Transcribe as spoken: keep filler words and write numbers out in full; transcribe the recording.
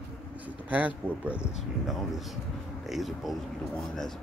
This is the Passport Brothers, you know, this they supposed to be the one that's